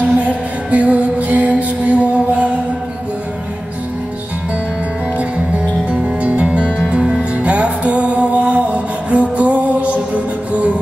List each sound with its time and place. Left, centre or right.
0.0 s music: right
5.9 s music: right
7.3 s music: right